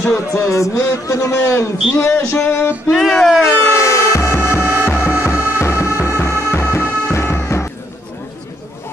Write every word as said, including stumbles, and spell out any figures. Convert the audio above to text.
Schütze mit der Nummer elf, Jerzy Pilek.